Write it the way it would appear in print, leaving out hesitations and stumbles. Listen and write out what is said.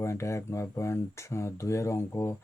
9.1, 9.2-এর অঙ্ক।